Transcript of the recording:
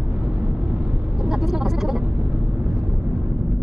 (no speech)